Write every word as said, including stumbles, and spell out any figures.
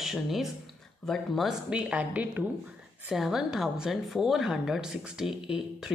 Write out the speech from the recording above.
Question is, what must be added to seven thousand four hundred sixty-three?